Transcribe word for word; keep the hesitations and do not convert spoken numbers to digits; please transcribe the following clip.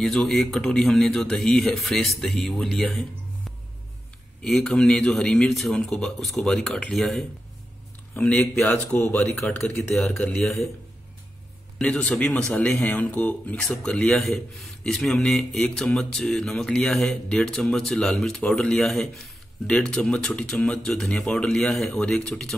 ये जो एक कटोरी हमने जो दही है, फ्रेश दही, वो लिया है। एक हमने जो हरी मिर्च है उनको बा, उसको बारीक काट लिया है। हमने एक प्याज को बारीक काट करके तैयार कर लिया है। हमने जो सभी मसाले हैं उनको मिक्सअप कर लिया है। इसमें हमने एक चम्मच नमक लिया है, डेढ़ चम्मच लाल मिर्च पाउडर लिया है, डेढ़ चम्मच छोटी चम्मच जो धनिया पाउडर लिया है और एक छोटी चम्मच।